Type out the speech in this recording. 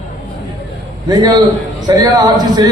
நீங்கள் சரியான ஆட்சி செய்ய.